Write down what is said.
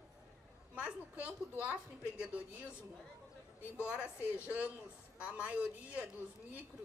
Mas no campo do afroempreendedorismo, embora sejamos a maioria dos micro